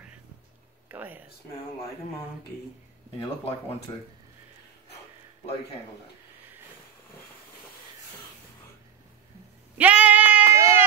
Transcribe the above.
Go ahead. Smell like a monkey. And you look like one too. Blow your candles out. Yay!